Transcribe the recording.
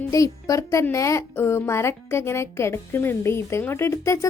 ഇതിന്റെ ഇപ്പുറത്ത് തന്നെ മരൊക്കെ ഇങ്ങനെ കിടക്കുന്നുണ്ട്. ഇതങ്ങോട്ട് എടുത്തുവെച്ച.